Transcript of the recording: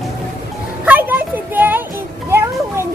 Hi guys, today it's very windy.